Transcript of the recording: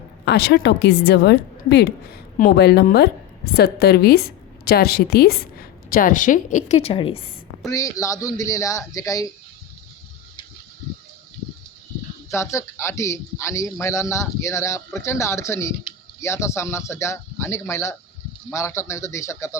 आशा टॉकीजजवळ, Beed. Mobile number 7020430441. पूर्वी लादून दिलेल्या जे काही जाचक अटी आणि महिलांना येणाऱ्या प्रचंड अडचणी याचा सामना सध्या अनेक महिला महाराष्ट्रात नाही तर देशात करतात.